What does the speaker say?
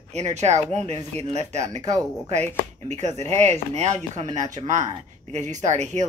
Inner child wounding is getting left out in the cold, okay? And because it has, now you coming out your mind because you started healing.